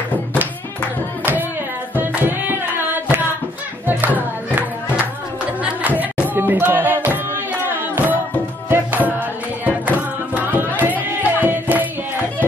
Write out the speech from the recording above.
किन्नी?